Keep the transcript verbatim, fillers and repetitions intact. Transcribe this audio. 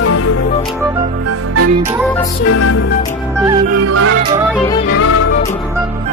Under the sea, where are you now?